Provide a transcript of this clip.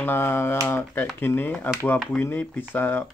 Warna kayak gini, abu-abu ini bisa.